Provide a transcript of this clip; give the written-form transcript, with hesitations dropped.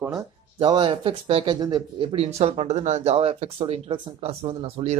Java FX package வந்து எப்படி install பண்ணுறது நான் ஜாவா எஃப்எக்ஸோட இன்ட்ரடக்ஷன் கிளாஸில் வந்து நான் சொல்லி.